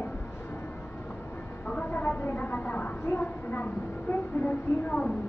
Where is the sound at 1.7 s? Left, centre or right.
Left.